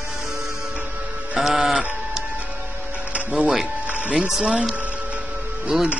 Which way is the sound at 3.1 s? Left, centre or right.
Right.